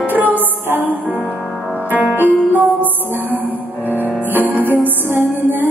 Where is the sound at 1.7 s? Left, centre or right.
Right.